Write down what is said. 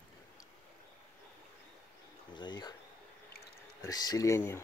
За их расселением.